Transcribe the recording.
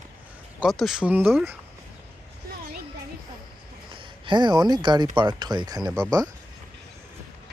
কত সুন্দর। হ্যাঁ, অনেক গাড়ি পার্কড হয় এখানে বাবা।